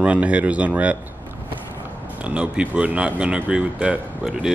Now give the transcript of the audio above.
Run the headers unwrapped. I know people are not gonna agree with that, but it